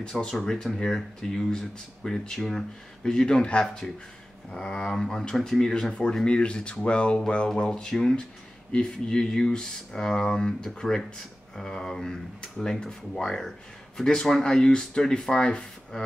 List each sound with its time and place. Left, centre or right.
0.0 s speech: centre